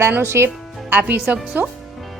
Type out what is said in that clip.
Shape આપી શકશો.